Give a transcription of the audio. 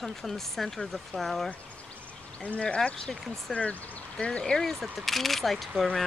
Come from the center of the flower, and they're actually considered, they're the areas that the bees like to go around.